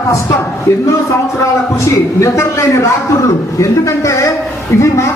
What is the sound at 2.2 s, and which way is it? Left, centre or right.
Speech, left.